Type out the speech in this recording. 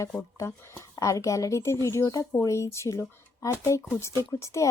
করতাম। আর গ্যালারিতে ভিডিওটা পড়েই ছিল, আর তাই খুঁজতে খুঁজতে।